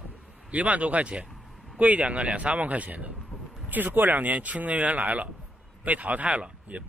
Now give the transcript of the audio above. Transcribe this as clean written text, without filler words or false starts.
1万多块钱，贵一点的2、3万块钱的。就是过2年新能源来了，被淘汰了，也。